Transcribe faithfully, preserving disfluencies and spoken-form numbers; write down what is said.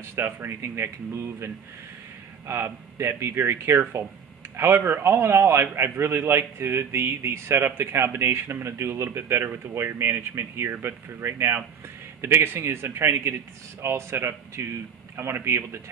Stuff or anything that can move, and uh, that be very careful. However, all in all, I've, I've really liked the, the, the setup, the combination. I'm gonna do a little bit better with the wire management here, but for right now, the biggest thing is I'm trying to get it all set up to, I wanna be able to